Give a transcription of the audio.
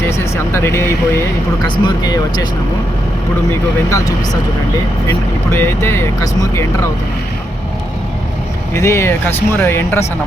చేసేసి అంతా రెడీ అయిపోయి ఇప్పుడు కశ్మీర్కి వచ్చేసినాము. ఇప్పుడు మీకు వెనకాల చూపిస్తా చూడండి. ఇప్పుడు అయితే కశ్మీర్కి ఎంటర్ అవుతున్నాను. ఇది కశ్మీర్ ఎంట్రన్స్.